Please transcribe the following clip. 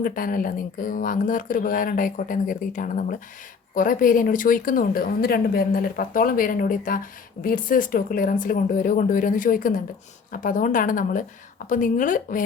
കിട്ടാനല്ല, നിങ്ങൾക്ക് വാങ്ങുന്നവർക്കൊരു ഉപകാരം ഉണ്ടായിക്കോട്ടെ എന്ന് കരുതിയിട്ടാണ് നമ്മൾ. കുറേ പേര് എന്നോട് ചോദിക്കുന്നുണ്ട്, ഒന്ന് രണ്ട് പേരെന്നല്ല, ഒരു 10ഓളം പേര് എന്നോട് ഇത്താ ബീഡ്സ് സ്റ്റോക്ക് ക്ലിയറൻസിൽ കൊണ്ടുവരുമോ കൊണ്ടുവരുമോ എന്ന് ചോദിക്കുന്നുണ്ട്. അപ്പോൾ അതുകൊണ്ടാണ് നമ്മൾ, അപ്പോൾ നിങ്ങൾ.